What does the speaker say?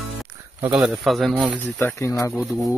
Ó galera, fazendo uma visita aqui em Lagoa do